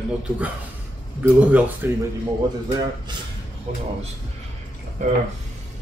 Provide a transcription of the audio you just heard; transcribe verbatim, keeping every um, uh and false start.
Not to go below Gulf Stream anymore. What is there? Who knows? Uh,